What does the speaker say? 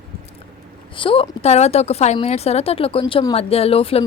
So తర్వాత ఒక 5 minutes తర్వాత అట్లా కొంచెం మధ్య లో ఫ్లేమ్.